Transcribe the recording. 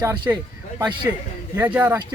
400, 500 ह्या ज्या राष्ट्रीय.